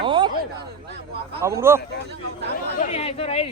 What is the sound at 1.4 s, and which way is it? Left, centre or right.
Speech, centre.